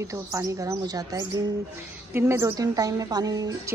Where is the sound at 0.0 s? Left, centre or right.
Centre.